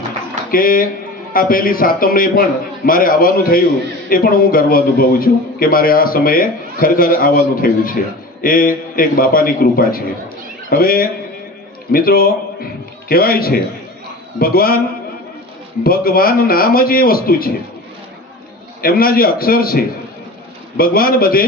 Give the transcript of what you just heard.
કે આ પહેલી સાતમને પણ મારે આવવાનું થયું, એ પણ હું ગર્વ અનુભવું છું કે મારે આ સમયે ખરેખર આવવાનું થયું છે. એ એક બાપાની કૃપા છે. હવે મિત્રો, કહેવાય છે ભગવાન, ભગવાન નામ જ એ વસ્તુ છે. એમના જે અક્ષર છે, ભગવાન બધે.